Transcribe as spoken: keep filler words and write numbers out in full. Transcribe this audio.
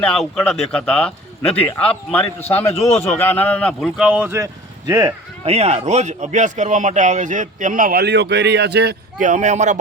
આ ઉકરડા દેખાતા નથી. આપ મારી સામે જુઓ છો કે આ નાના નાના ભૂલકાઓ છે જે અહીંયા રોજ અભ્યાસ કરવા માટે આવે છે. તેમના વાલીઓ કહી રહ્યા છે કે અમે અમારા.